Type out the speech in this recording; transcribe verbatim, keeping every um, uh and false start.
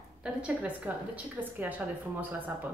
Dar de ce crezi că, de ce crezi că e așa de frumos la sapă?